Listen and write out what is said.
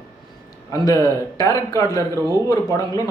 அந்த டேரட் கார்டில் இருக்கிற ஒவ்வொரு படங்களும்.